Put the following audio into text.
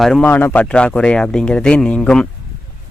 வருமான பற்றாக்குறை அப்படிங்கிறது நீங்கும்.